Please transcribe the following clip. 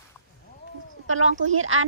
Belong to his aunt.